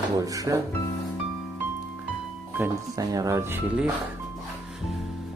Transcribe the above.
Больше. Кондиционер Арчелик.